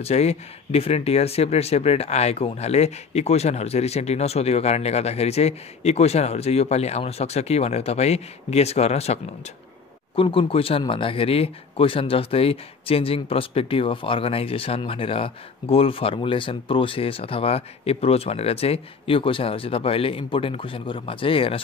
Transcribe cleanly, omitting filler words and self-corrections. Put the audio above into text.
चाहिँ different year separate separate आएको हुनाले यी क्वेसनहरू चाहिँ रिसेन्टली नसोधेको कारणले गर्दाखेरि चाहिँ यी क्वेसनहरू चाहिँ योपालि आउन सक्छ कि भनेर तपाईँ गेस गर्न सक्नुहुन्छ। कुन कुन क्वेसन भन्दाखेरि क्वेसन जस्तै changing perspective of organisation भनेर, goal formulation process अथवा एप्रोच भनेर चाहिँ यो क्वेसनहरू चाहिँ तपाईँहरूले इम्पोर्टेन्ट क्वेसनको रूपमा चाहिँ हेर्न।